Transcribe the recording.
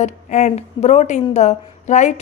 And brought in the right.